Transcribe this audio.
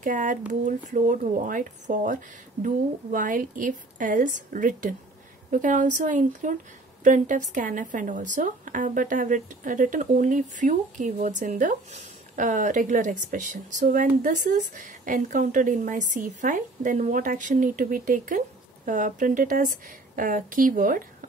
Char, bool, float, void, for, do, while, if, else, return. You can also include printf, scanf and also, but I have written only few keywords in the regular expression. So when this is encountered in my C file, then what action need to be taken? Print it as keyword.